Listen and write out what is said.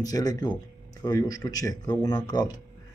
Înțeleg eu, că eu știu ce, că una că alta.